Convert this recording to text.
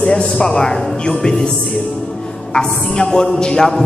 Moisés falar e obedecer, assim agora o diabo